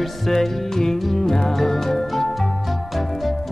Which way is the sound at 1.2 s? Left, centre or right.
Centre.